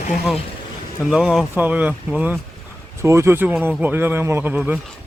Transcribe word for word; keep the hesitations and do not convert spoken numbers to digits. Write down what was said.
എന്താവുന്ന അവസ്ഥ അറിയില്ല. ഒന്ന് ചോദിച്ചു ചോദിച്ച് പോകണം, നമുക്ക് വഴി അറിയാൻ പാടില്ല.